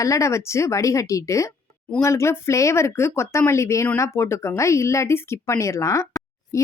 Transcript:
சல்லடை வச்சு வடிகட்டிட்டு உங்களுக்கு ஃப்ளேவருக்கு கொத்தமல்லி வேணும்னா போட்டுக்கோங்க, இல்லாட்டி ஸ்கிப் பண்ணிடலாம்.